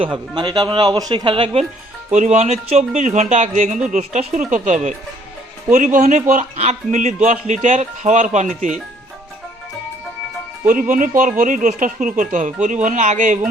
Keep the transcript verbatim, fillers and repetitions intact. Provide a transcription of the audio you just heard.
হবে। মানে এটা আপনারা অবশ্যই খেয়াল রাখবেন, পরিবহনের চব্বিশ ঘন্টা আগে কিন্তু ডোজটা শুরু করতে হবে। পরিবহনের পর আট মিলি দশ লিটার খাওয়ার পানিতে পরিবহনের পর পরই ডোজটা শুরু করতে হবে। পরিবহনের আগে এবং।